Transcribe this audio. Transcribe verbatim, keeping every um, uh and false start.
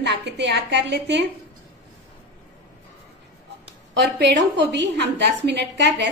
बना के तैयार कर लेते हैं और पेड़ों को भी हम दस मिनट का रेस्ट।